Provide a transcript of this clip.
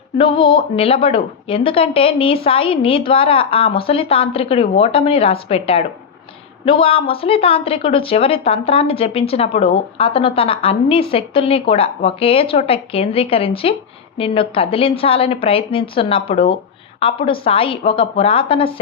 నువ్వు నిలబడు, ఎందుకంటే నీ సాయి నీ ద్వారా ఆ ముసలి తాంత్రికుడి ఓటమిని రాసిపెట్టాడు. నువ్వు ఆ ముసలి తాంత్రికుడు చివరి తంత్రాన్ని జపించినప్పుడు అతను తన అన్ని శక్తుల్ని కూడా ఒకే చోట కేంద్రీకరించి నిన్ను కదిలించాలని ప్రయత్నిస్తున్నప్పుడు అప్పుడు సాయి ఒక పురాతన